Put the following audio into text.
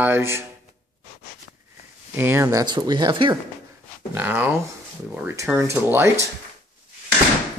And that's what we have here. Now we will return to the light.